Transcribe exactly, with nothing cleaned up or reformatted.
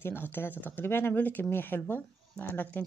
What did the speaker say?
أو ثلاثة تقريبا، يعني عملوا لي كمية حلوة، معلقتين.